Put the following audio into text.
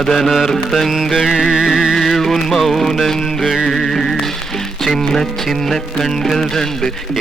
அதன் அர்த்தங்கள் உன் மௌனங்கள். சின்ன சின்ன கண்கள் ரெண்டு.